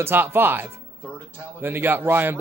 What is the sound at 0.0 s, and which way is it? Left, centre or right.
Speech, right.